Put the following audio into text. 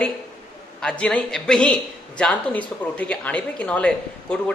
ଆଜି ନାହିଁ, ଏବେ ହିଁ ଯାଆନ୍ତୁ, ନ୍ୟୁଜ୍ ପେପର ଉଠେଇକି ଆଣିବେ କି ନହେଲେ କୋଉଠୁ।